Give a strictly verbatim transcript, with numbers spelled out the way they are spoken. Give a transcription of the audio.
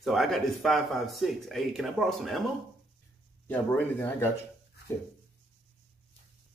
So I got this five five six. Hey, can I borrow some ammo? Yeah, bro, anything. I got you. Here.